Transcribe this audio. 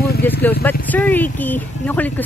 Disclose. But Sir Ricky, kinukulit ko.